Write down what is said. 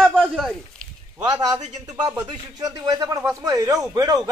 પાછું આવી. વાત હાસી જિંતુબા, બધું શિક્ષણથી હોય છે, પણ વસમાં હીરો ઉભેડો.